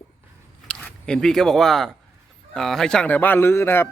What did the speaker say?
เห็นพี่แกบอกว่า ให้ช่างแถวบ้านรื้อนะครับ